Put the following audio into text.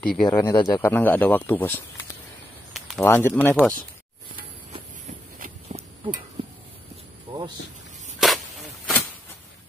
Dibiarkan itu aja karena nggak ada waktu, bos. Lanjut meneh, bos. Bos.